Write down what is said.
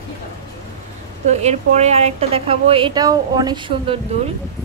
তো এরপরে আর একটা দেখাবো, এটাও অনেক সুন্দর দুল।